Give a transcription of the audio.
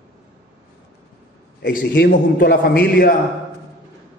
Exigimos junto a la familia.